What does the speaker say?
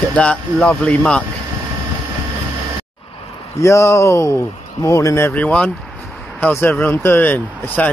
Look at that lovely muck. Yo, morning everyone. How's everyone doing? It's